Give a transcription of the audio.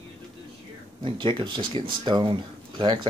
I think Jacob's just getting stoned. Zach's